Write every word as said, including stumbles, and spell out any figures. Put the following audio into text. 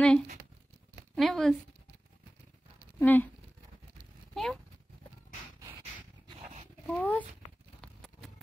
Nih. Nih, Bus. Nih. Yuk. Bus.